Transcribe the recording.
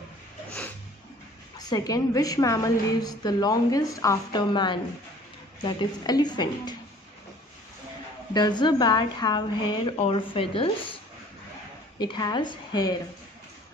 Second, which mammal lives the longest after man? That is elephant. Does a bat have hair or feathers? It has hair.